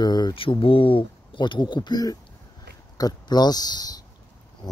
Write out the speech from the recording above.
Turbo Quattro Coupé, 4 places.